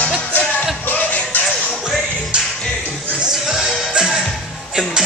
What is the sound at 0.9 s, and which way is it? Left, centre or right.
Music, left.